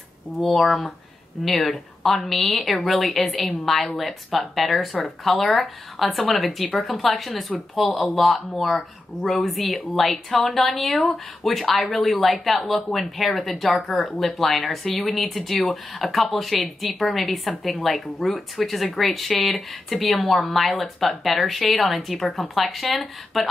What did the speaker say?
Warm nude. On me, it really is a my lips but better sort of color. On someone of a deeper complexion, this would pull a lot more rosy light toned on you, which I really like that look when paired with a darker lip liner. So you would need to do a couple shades deeper, maybe something like Roots, which is a great shade to be a more my lips but better shade on a deeper complexion. But